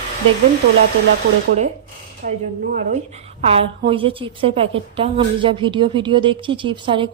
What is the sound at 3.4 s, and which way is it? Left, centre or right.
A woman's voice, centre.